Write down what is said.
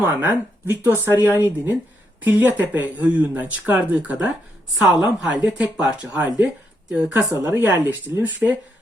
Tamamen Victor Sarianidi'nin Tilyatepe höyüğünden çıkardığı kadar sağlam halde, tek parça halde kasalara yerleştirilmiş ve